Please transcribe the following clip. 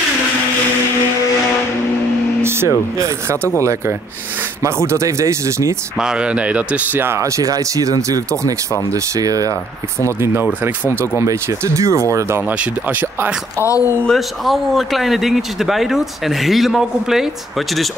Zo, gaat ook wel lekker. Maar goed, dat heeft deze dus niet. Maar nee, dat is, ja, als je rijdt zie je er natuurlijk toch niks van. Dus ja, ik vond dat niet nodig. En ik vond het ook wel een beetje te duur worden dan. Als je echt alles, alle kleine dingetjes erbij doet. En helemaal compleet. Wat je dus